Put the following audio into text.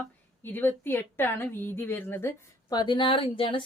28 ആണ് വീതി വരുന്നത്. 16 ഇഞ്ചാണ്.